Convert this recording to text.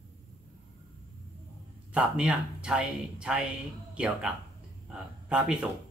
ศัพท์เนี่ยใช้เกี่ยวกับ พระภิกษุ